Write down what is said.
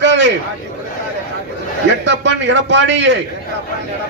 Ettappan எடப்பாடியே.